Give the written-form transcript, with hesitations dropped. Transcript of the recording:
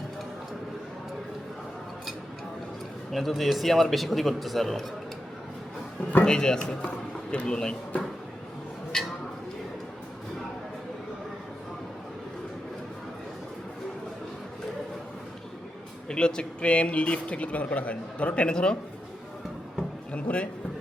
কিন্তু এসি আমার বেশি ক্ষতি করতেছে আরও। এই যে আছে, কেবলও নাই। এগুলো হচ্ছে ক্রেন, লিফট, এগুলো ব্যবহার করা হয়। ধরো, টেনে ধরো, এখন ঘুরে।